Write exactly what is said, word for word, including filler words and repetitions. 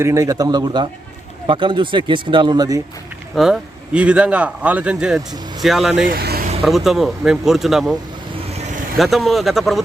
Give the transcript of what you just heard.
జరిగినాయి గతంలో కూడా. పక్కన చూస్తే కేసు కినాల్ ఉన్నది. ఆ, ఈ విధంగా ఆలోచన చే- చేయాలని ప్రభుత్వము మేము కోరుచున్నాము. గతము గత ప్రభుత్వం.